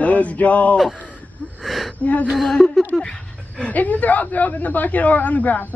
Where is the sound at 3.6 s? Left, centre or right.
Left.